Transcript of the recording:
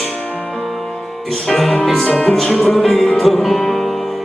Пішла і забувши про літо.